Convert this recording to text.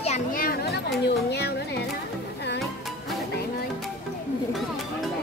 Giành nhau nữa, nó còn nhường nhau nữa nè đó. Rồi, đó bạn ơi.